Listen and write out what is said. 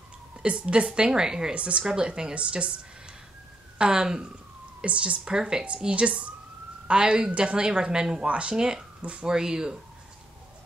It's this thing right here. It's the Scrublet thing. It's just perfect. I definitely recommend washing it before you